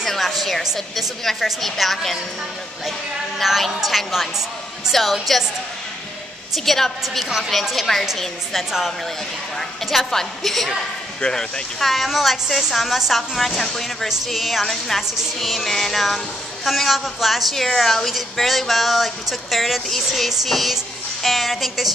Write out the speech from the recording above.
Last year, so this will be my first meet back in like 9-10 months. So just to get up, to be confident, to hit my routines, that's all I'm really looking for, and to have fun. Great, Harry, thank you. Hi, I'm Alexis. I'm a sophomore at Temple University on the gymnastics team, and coming off of last year, we did really well. Like, we took third at the ECACs, and I think this